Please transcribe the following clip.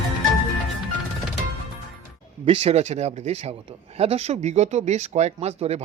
বিশ্ব রচনায় আপনাদের স্বাগত। হ্যাঁ দর্শক, বিগত বেশ কয়েক মাস ধরে।